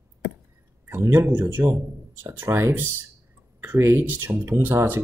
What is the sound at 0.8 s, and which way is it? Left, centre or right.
Speech, right.